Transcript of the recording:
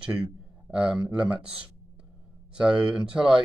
2 limits. So until I